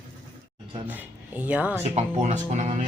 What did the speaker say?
Sana. Ayan. Kasi pangpunas ko ng ano.